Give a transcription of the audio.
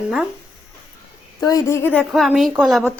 না। তো এইদিকে দেখো আমি কলা।